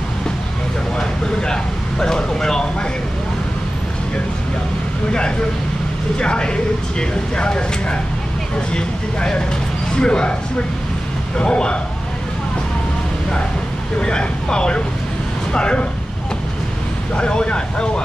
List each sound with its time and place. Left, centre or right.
0.9 s speech: centre
6.1 s speech: left
11.3 s speech: left
13.9 s speech: left
17.2 s speech: left